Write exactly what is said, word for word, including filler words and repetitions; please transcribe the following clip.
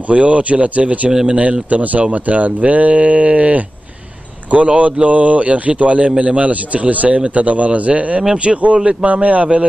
הסמכויות של הצוות שמנהל את המשא ומתן, וכל עוד לא ינחיתו עליהם מלמעלה שצריך לסיים את הדבר הזה, הם ימשיכו להתמהמה.